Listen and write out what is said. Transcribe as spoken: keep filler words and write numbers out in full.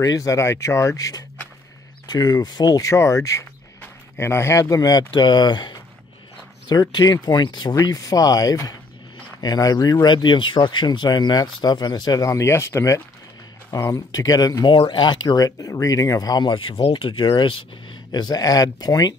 That I charged to full charge, and I had them at uh, thirteen point three five, and I reread the instructions and that stuff, and it said on the estimate, um, to get a more accurate reading of how much voltage there is, is to add point.